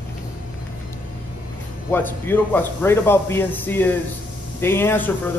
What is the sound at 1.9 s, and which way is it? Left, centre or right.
A man's voice, centre.